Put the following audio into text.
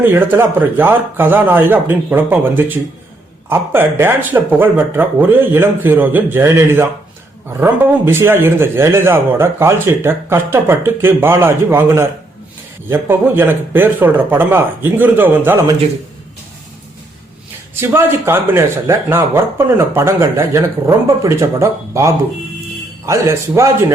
இடத்துல அப்புறம் யார் கதாநாயகி அப்படின்னு குழப்பம் வந்துச்சு. அப்ப டான்ஸ்ல புகழ் பெற்ற ஒரே இளம் ஹீரோயின் ஜெயலலிதா. ரொம்பவும் பிஸியா இருந்த ஜெயலலிதாவோட கால் ஷீட்டை கஷ்டப்பட்டு கே பாலாஜி வாங்கினார். எப்பவும் எனக்கு பேர் சொல்ற படமா எங்கிருந்தோ வந்தால் அமைஞ்சுது. சிவாஜி காம்பினேஷன்ல நான் ஒர்க் பண்ணின படங்கள்ல எனக்கு ரொம்ப பிடிச்ச படம் பாபு. அதுல சிவாஜி.